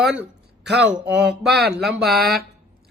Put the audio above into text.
อนเข้าออกบ้านลำบาก